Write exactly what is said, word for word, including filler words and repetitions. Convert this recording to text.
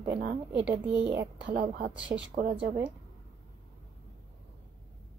না, এটা দিয়েই এক থালা ভাত শেষ করা যাবে।